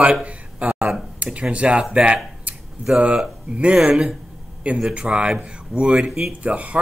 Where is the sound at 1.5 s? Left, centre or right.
Right.